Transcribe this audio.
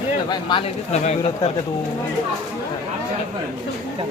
विरोध करते तू.